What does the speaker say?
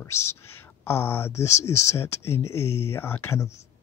This is set in a kind of